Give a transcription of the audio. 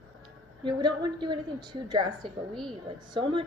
You know, we don't want to do anything too drastic, but we like so much.